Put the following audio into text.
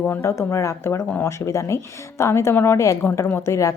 ঘন্টাও তোমরা রাখতে পারো, কোনো অসুবিধা নেই। তো আমি তো মোটামুটি 1 ঘন্টার মতোই রাখি।